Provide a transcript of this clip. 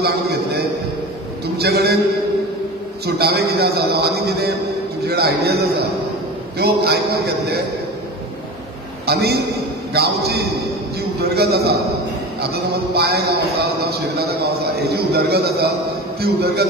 जाणून घेतले, तुमचे कडेन सुटावे कितें आसा जावं आनी कितें तुमचे कडेन आयडियाज आसा त्यो आयकून घेतले आनी गांवची जी उदरगत आसा, आतां समज पाये गांव आसा जावं शिरदाना गांव आसा, हेजी उदरगत आसा ती उदरगत.